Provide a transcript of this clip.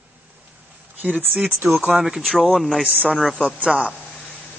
Heated seats, dual climate control, and a nice sunroof up top.